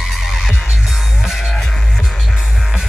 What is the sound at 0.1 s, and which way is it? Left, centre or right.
Music, centre.